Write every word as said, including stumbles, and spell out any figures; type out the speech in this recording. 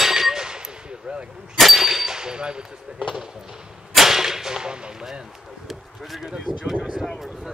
I can see the red. I go, oh shit. Right with just the halos on. It was on the lens. You're gonna use JoJo style or